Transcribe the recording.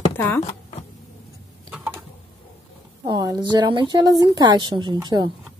tá? Ó, geralmente elas encaixam, gente, ó.